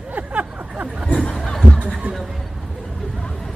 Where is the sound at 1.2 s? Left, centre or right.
Centre.